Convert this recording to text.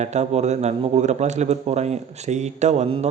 லேட்டாக போகிறது, நன்மை கொடுக்குறப்பலாம் சில பேர் போகிறாங்க. ஸ்ட்ரைட்டாக வந்தோம்.